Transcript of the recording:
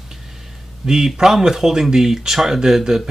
The problem with holding the